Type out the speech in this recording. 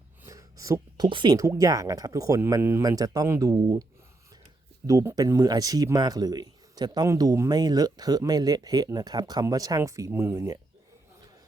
ทุกสิ่งทุกอย่างอะครับ ทุกคนมันจะต้องดูเป็นมืออาชีพมากเลย จะต้องดูไม่เลอะเทอะไม่เละเทะนะครับคำว่าช่างฝีมือเนี่ย